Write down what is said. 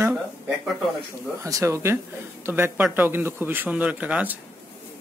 Back পার্টটা অনেক সুন্দর। আচ্ছা ওকে, তো ব্যাক পার্টটাও কিন্তু খুবই সুন্দর একটা কাজ।